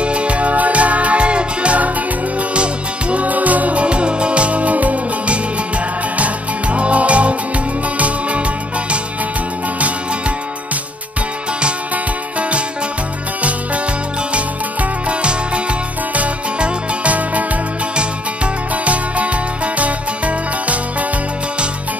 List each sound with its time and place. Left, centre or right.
0.0 s music: right
3.3 s music: right
12.4 s music: right
14.3 s music: right
17.1 s music: right